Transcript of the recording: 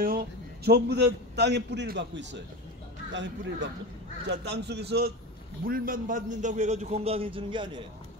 전부 다 땅에 뿌리를 박고 있어요. 땅에 뿌리를 박고. 자, 땅 속에서 물만 받는다고 해가지고 건강해지는 게 아니에요.